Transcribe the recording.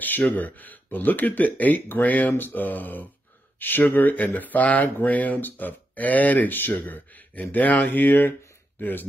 Sugar. But look at the 8 grams of sugar and the 5 grams of added sugar. And down here, there's